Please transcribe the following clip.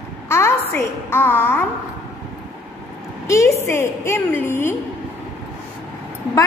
आ से आम, ई से इमली।